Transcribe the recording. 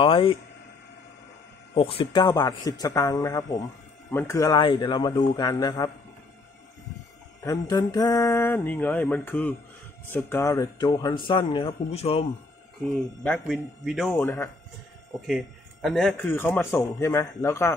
169 บาท 10 สตางค์นะครับผม มันคืออะไร เดี๋ยวเรามาดูกันนะครับ ทันทันทันนี่ไง มันคือสการ์เล็ตโจฮันสันไงครับคุณผู้ชม คือ Black Widow นะฮะ โอเค อันนี้คือเขามาส่งใช่ไหม แล้วก็